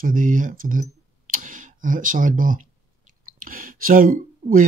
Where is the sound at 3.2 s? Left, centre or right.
Right.